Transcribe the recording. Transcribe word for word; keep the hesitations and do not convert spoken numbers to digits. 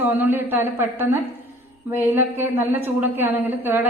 ചുവന്നുള്ളി ഇട്ടാൽ പെട്ടെന്ന് വെയിലൊക്കെ നല്ല ചൂടൊക്കെ ആണെങ്കിൽ കേട.